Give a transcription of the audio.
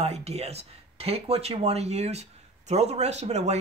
Ideas. Take what you want to use, throw the rest of it away.